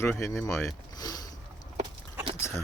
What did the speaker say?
Другий немає. Це.